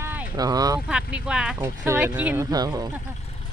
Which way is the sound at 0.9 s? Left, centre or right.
Centre.